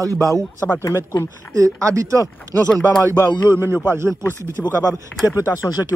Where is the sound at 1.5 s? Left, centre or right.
Right.